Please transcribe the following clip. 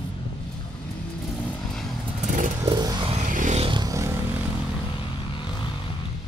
(no speech)